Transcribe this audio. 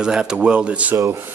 I have to weld it, so.